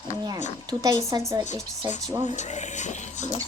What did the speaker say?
Nie, tutaj sadziłam.